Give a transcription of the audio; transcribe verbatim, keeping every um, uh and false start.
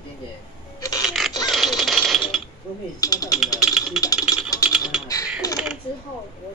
点点，不会伤到你的膝盖。啊。训练之后，我。